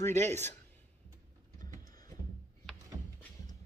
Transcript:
3 days.